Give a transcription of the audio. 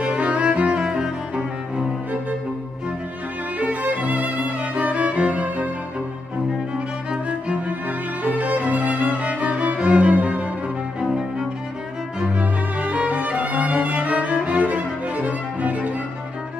(no speech)